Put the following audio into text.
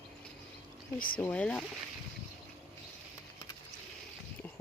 ไม่สวยแล้ว